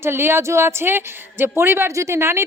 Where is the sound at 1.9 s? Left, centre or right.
Right.